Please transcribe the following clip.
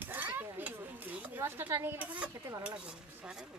রসটা টানিয়ে গেলে পরে খেতে ভালো লাগবে।